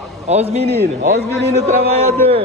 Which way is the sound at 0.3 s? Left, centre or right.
Right.